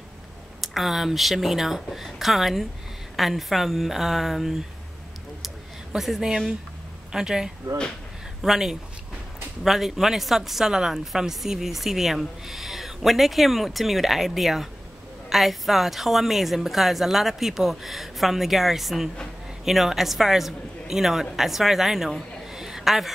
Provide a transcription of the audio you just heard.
Shamina Khan and from, what's his name, Andre? Ronnie Sutherland from CVM. When they came to me with the idea, I thought, how amazing, because a lot of people from the garrison, you know, as far as I know, I've